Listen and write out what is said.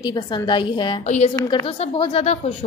पसंद आई है। और ये सुनकर तो सब बहुत ज्यादा खुश।